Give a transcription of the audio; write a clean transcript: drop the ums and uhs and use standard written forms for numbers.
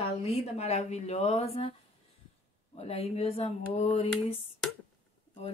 Linda, maravilhosa. Olha aí, meus amores. Olha.